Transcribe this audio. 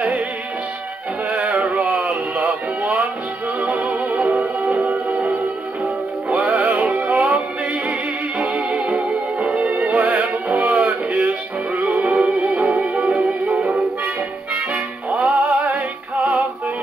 There are loved ones who welcome me when work is through. I can't.